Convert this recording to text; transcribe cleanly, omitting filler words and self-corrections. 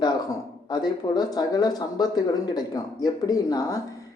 உண்டாகும். அதே போல் சகல சம்பத்துகளும் கிடைக்கும். எப்படின்னா,